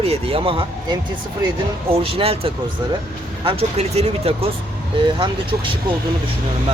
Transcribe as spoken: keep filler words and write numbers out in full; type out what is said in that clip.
Yedi Yamaha M T sıfır yedinin orijinal takozları. Hem çok kaliteli bir takoz, e, hem de çok şık olduğunu düşünüyorum ben.